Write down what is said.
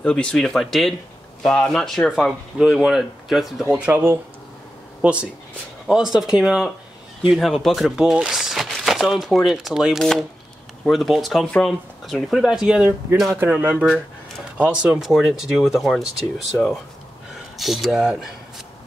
It'll be sweet if I did, but I'm not sure if I really want to go through the whole trouble. We'll see. All this stuff came out. You can have a bucket of bolts. It's so important to label where the bolts come from, because when you put it back together, you're not going to remember. Also important to do with the harness too, so did that.